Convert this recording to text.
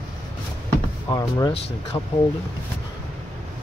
Armrest and cup holder.